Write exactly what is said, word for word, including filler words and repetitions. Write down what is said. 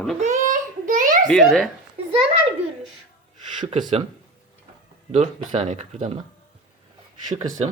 Değ- Değerse Bir de zarar görür. Şu kısım. Dur bir saniye, kıpırdama. Şu kısım.